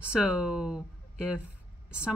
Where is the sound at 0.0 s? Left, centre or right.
Right.